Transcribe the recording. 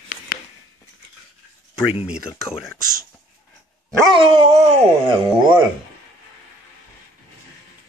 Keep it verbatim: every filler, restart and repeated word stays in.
Bring me the Codex.